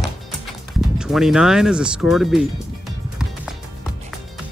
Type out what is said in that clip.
29 is a score to beat.